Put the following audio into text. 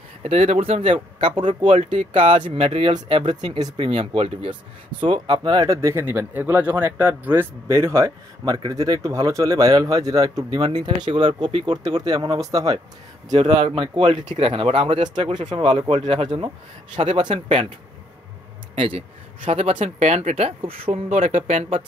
এটা যেটা বলছিলাম যে কাপড়ের কোয়ালিটি, কাজ, materials, everything is premium quality viewers. So আপনারা এটা দেখে নেবেন। এগুলা যখন একটা ড্রেস বের হয় মার্কেটে, যেটা একটু ভালো চলে, ভাইরাল হয়, যেটা একটু ডিমান্ডিং থাকে, সেগুলোর কপি করতে করতে এমন অবস্থা হয় যে ওটা মানে কোয়ালিটি ঠিক রাখে না। বাট আমরা চেষ্টা করি সবসময় ভালো কোয়ালিটি রাখার জন্য। সাথে পাচ্ছেন প্যান্ট, এই যে সাথে পাচ্ছেন প্যান্ট, এটা খুব সুন্দর একটা প্যান্ট পাচ্ছেন।